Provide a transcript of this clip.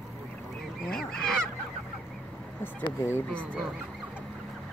Yeah. Mr. Baby stuff.